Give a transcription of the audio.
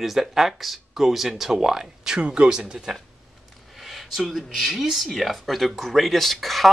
Is that x goes into y, 2 goes into 10. So the GCF, or the greatest